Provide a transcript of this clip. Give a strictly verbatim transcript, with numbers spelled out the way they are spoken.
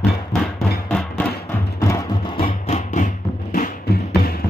(no speech)